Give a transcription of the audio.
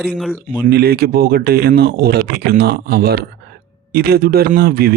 കാര്യങ്ങൾ മുന്നിലേക്ക് പോകട്ടെ എന്ന് ഉറപ്പിക്കുന്ന അവർ ഇതേ തുടർന്ന്.